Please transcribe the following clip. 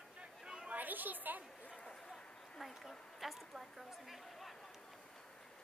Why did she say Michael? Michael. That's the black girl's name.